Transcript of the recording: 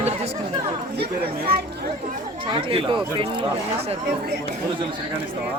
నీ పేరేమి? Chocolate, pen అన్నీ sir. పోలీసులు సేకరిస్తావా?